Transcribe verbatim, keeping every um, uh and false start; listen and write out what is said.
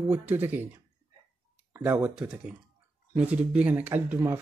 Daawwattoota keenya daawwattoota keenya nuti dubbii kana qaldumaaf.